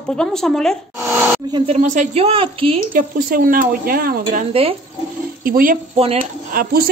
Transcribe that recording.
Pues vamos a moler. Mi gente hermosa, yo aquí ya puse una olla grande y voy a poner, puse